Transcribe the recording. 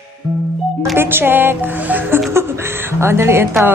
Outfit check! Oh, dali ito.